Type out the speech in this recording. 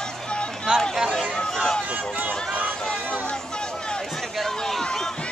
Not a guy. Oh wait, I forgot football's not a contact sport anymore. They still gotta wait.